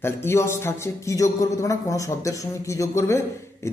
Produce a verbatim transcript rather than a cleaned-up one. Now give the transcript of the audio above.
তাহলে ইয়স থাকছে, কি যোগ করবে তোমরা? কোনো শব্দের সঙ্গে কি যোগ করবে? এই।